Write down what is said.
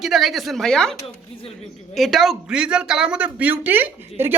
কি দেখাইতেছেন ভাইয়া? এটাও গ্রিজেল কালার মধ্যে বিউটি। এটা কি?